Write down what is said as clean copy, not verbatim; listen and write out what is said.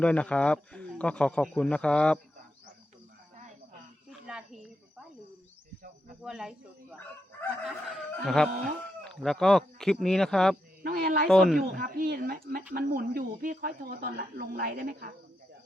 ด้วยนะครับ ก็ขอขอบคุณนะครับ 10 นาทีป้าลืม นึกว่าไลฟ์สดว่ะ นะครับ แล้วก็คลิปนี้นะครับ น้องแอนไลฟ์ ต้น สดอยู่ค่ะพี่ไม่มันหมุนอยู่พี่ค่อยโทรตอนลงไลฟ์ได้ไหมคะ